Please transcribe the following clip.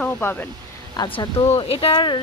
পাবেন। আচ্ছা, তো এটার